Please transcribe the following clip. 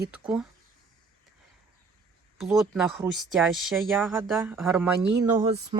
Плотна хрустяща ягода, гармонійного смаку.